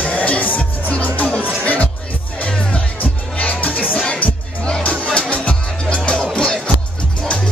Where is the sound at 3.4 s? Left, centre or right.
Left.